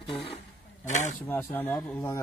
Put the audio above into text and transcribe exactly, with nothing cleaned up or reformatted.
Mana shu mashinani olib, Allohga.